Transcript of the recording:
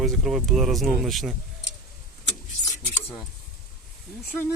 Закривай, бо зараз знов почне. І це. І все, не.